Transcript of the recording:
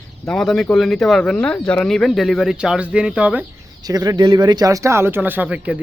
দামাদামি করলে নিতে পারবেন না, যারা নেবেন ডেলিভারি চার্জ দিয়ে নিতে হবে। সেক্ষেত্রে ডেলিভারি চার্জটা আলোচনা সাপেক্ষে।